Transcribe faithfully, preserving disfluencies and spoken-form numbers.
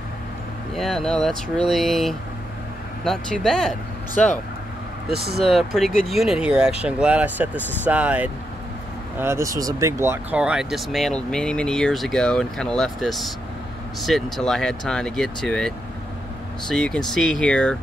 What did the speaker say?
Yeah, no, that's really not too bad. So this is a pretty good unit here, actually. I'm glad I set this aside. Uh, this was a big block car I dismantled many, many years ago and kinda left this sit until I had time to get to it. So you can see here,